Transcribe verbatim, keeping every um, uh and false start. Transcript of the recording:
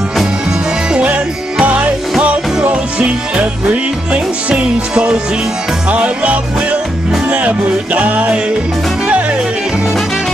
When I hug Rosie, everything seems cozy. Our love will never die. Hey!